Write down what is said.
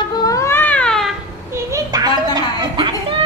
দাঁত নাই।